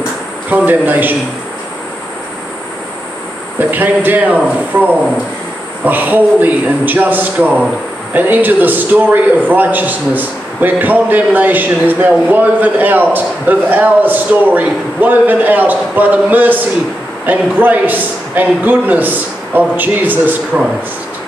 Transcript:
Condemnation that came down from a holy and just God and into the story of righteousness, where condemnation is now woven out of our story, woven out by the mercy and grace and goodness of Jesus Christ.